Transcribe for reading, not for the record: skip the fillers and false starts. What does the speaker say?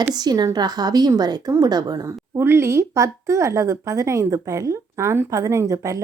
அரிசி நன்றாக அவியும் வரைக்கும் விட வேணும். உள்ளி 10 அல்லது 15 பல், நான் 15 பல்.